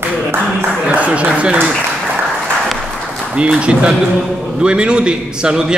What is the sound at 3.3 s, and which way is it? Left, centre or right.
A man's voice, right.